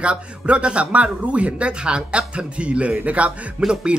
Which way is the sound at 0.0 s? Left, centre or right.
Right.